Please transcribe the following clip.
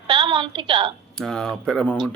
Paramount থেকে। Paramount.